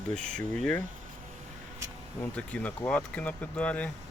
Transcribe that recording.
Дощу є. Вон такі накладки на педалі.